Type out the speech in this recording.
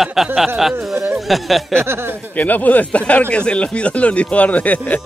Que no pudo estar, que se le olvidó el uniforme.